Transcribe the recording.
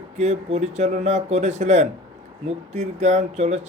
কে পরিচালনা করেছিলেন? মুক্তির গান চলচ্চিত্র।